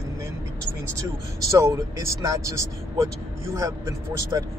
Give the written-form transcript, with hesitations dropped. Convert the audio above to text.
In-betweens too. So it's not just what you have been force-fed.